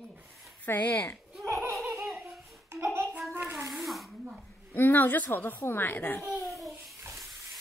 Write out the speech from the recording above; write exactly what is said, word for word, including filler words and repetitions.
肥。嗯，那我就瞅着厚买的。